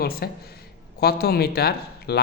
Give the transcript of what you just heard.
বলছে কত মিটার।